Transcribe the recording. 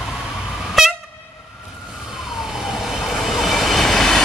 (no speech)